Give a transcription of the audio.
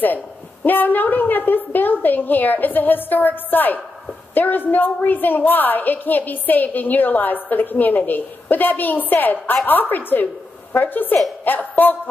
Now, noting that this building here is a historic site, there is no reason why it can't be saved and utilized for the community. With that being said, I offered to purchase it at full